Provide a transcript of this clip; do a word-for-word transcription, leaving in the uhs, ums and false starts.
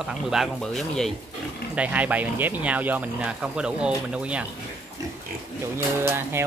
Khoảng mười ba con bự giống như gì. Đây hai bầy mình ghép với nhau do mình không có đủ ô mình nuôi nha. Ví dụ như heo.